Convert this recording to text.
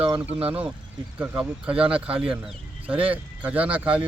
అనుకున్నాను, ఇక ఖజానా ఖాళీ అన్నాడు. సరే, ఖజానా ఖాళీ.